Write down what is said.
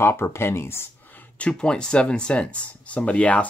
Copper pennies, 2.7 cents. Somebody asked.